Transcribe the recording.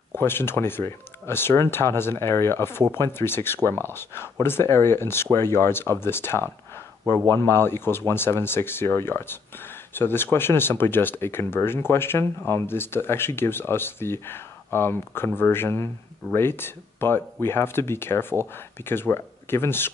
Question 23. A certain town has an area of 4.36 square miles. What is the area in square yards of this town, where 1 mile equals 1760 yards? So this question is simply just a conversion question. This actually gives us the conversion rate, but we have to be careful because we're given